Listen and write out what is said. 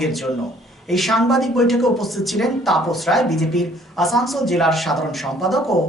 জন্য। এই সাংবাদিক বৈঠকে উপস্থিত ছিলেন তাপস রায়, বিজেপির আসানসোল জেলার সাধারণ সম্পাদক ও